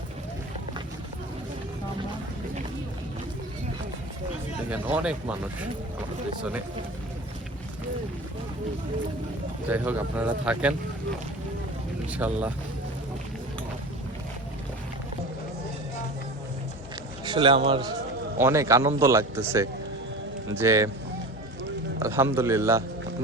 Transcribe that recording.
দেখেন অনেক মানুষ আমার পেছনে। যাই হোক, আপনারা থাকেন ইনশাল্লাহ। আসলে আমার অনেক আনন্দ লাগতেছে যে আলহামদুলিল্লাহ।